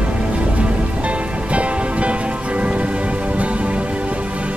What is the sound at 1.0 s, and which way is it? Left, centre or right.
Music, right.